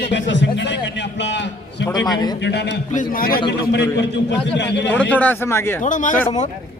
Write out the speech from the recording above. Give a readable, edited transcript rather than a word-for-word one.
संघनायकांनी आपला संघ घेऊन क्रीडांगण नंबर 1 वरती उपस्थित राहिलेले आहे. थोडं थोडं असं मागे या. समोर.